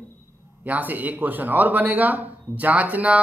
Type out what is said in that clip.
यहां से एक क्वेश्चन और बनेगा, जांचना।